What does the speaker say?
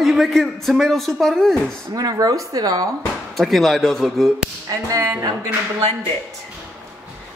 You making tomato soup out of this? I'm gonna roast it all. I can't lie, it does look good. And then I'm gonna blend it.